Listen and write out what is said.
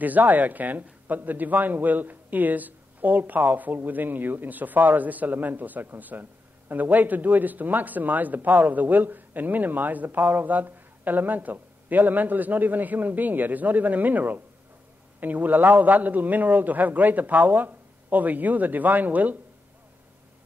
Desire can, but the divine will is all-powerful within you insofar as these elementals are concerned. And the way to do it is to maximize the power of the will and minimize the power of that elemental. The elemental is not even a human being yet. It's not even a mineral. And you will allow that little mineral to have greater power over you, the divine will?